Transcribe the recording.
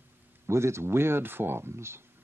With its weird forms,